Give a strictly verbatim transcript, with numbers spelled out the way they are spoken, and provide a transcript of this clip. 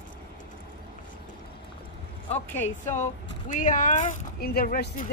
Okay, so we are in the residential.